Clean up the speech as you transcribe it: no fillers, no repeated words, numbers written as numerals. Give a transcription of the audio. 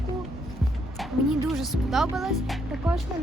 Мені дуже сподобалось. Також.